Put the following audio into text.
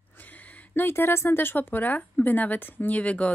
No i teraz nadeszła pora, by nawet niewygodnie.